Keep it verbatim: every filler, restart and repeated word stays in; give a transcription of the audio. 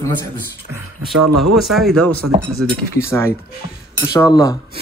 ما تحبسش. ما شاء الله، هو سعيد، هو صديقنا زاد كيف كيف سعيد ما شاء الله.